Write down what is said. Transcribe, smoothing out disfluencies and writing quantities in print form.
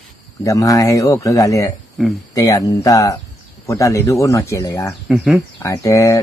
ဒီးမဟါဟဲအိၣ်ချၢဂၤလဲၣ်, တဲယၤနတၢ်ဖိတၢ်လံၤဒိၣ်အိၣ်နီတစဲးလဲၣ်ယၤ, အတဲ